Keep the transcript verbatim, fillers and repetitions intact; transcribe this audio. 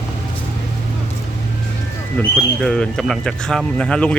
ถนนคนเดินกำลังจะค่ำนะฮะโรงเรียน